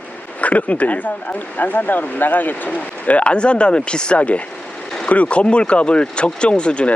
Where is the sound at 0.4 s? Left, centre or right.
Left.